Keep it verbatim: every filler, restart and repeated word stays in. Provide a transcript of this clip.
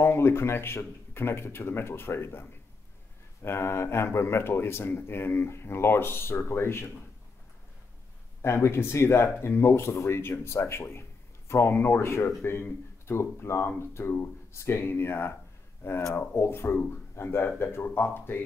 Strongly connected, connected to the metal trade then, uh, and where metal is in, in, in large circulation. And we can see that in most of the regions, actually, from Norrköping to Uppland to Scania, uh, all through, and that, that you're updating.